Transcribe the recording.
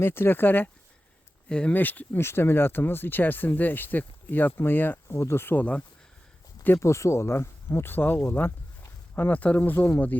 Metrekare müştemilatımız içerisinde işte yatmaya odası olan, deposu olan, mutfağı olan, anahtarımız olmadığı.